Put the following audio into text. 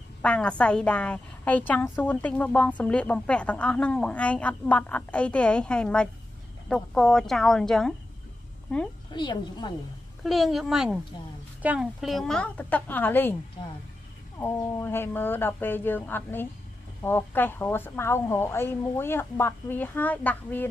ប៉ាងអាស័យដែរហើយចង់សួរបន្តិចមកបងសម្លៀកបំពាក់ទាំងអស់ហ្នឹងបងឯងអត់បត់អត់អីទេអីហើយមិនទុកកចោលអញ្ចឹង ភ្លៀងយប់មិញ ភ្លៀងយប់មិញ ចា អញ្ចឹងភ្លៀងមកទៅទឹកអស់អាលីង ចា អូយហើយមើលដល់ពេលយើងអត់នេះរកកេះរកស្បោងរកអីមួយបត់វាហើយដាក់វា។